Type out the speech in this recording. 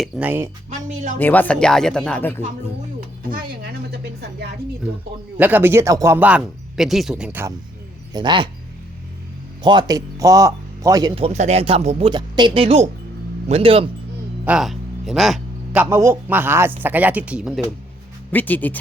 ใน มันมีเรา เนวสัญญายตนะก็คือ มีความรู้อยู่ ถ้าอย่างนั้นน่ะมันจะเป็นสัญญาที่มีตัวตนอยู่ แล้วก็ไปยึดเอาความว่างเป็นที่สุดแห่งธรรม เห็นไหมพอติดพอเห็นผมแสดงธรรมผมพูดจะติดในรูปเหมือนเดิม อืม เห็นไหมกลับมาวกมาหาสักยะทิฏฐิเหมือนเดิม วิจิตอิจ